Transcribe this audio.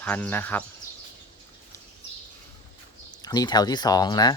พันธุ์นะครับ นี่แถวที่2นะ